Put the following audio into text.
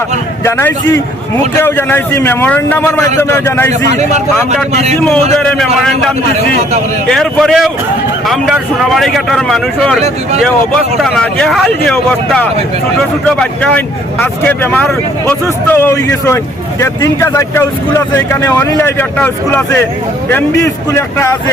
জানাইছি, মুখেও জানাইছি, মেমোরেন্ডামের মাধ্যমেও জানাইছি, আমরা ডিসি মহোদয়ের মেমোরেন্ডাম দিছি। এরপরেও আমরা সোনাবাড়িঘাটের মানুষের যে অবস্থা, নাজেহাল যে অবস্থা, ছোট ছোট বাচ্চাইন আজকে বেমার অসুস্থ হয়ে গেছেন। যে তিনটা চারটা স্কুল আছে এখানে, অনিলাইফ একটা স্কুল আছে, এমবি স্কুল একটা আছে।